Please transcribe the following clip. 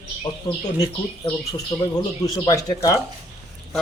অত্যন্ত নিখুঁত এবং সুষ্ঠুভাবে হলো। 222টা কার্ড।